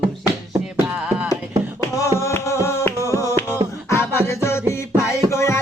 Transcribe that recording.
মানুষের সেবায়। ও আবার যদি পাই গো।